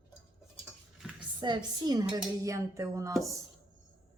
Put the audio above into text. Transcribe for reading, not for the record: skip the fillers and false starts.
Все, всі інгредієнти у нас.